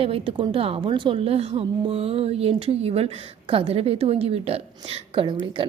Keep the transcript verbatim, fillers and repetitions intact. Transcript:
வைத்துக்கொண்டு அவன் சொல்ல அம்மா என்று இவள் கதறவே துவங்கிவிட்டாள். கடவுளை.